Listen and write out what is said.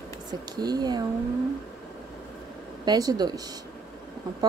Esse aqui é um bege 2. É um pó.